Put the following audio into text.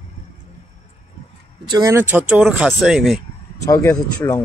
이쪽에는 저쪽으로 갔어요, 이미. 저기에서 출렁.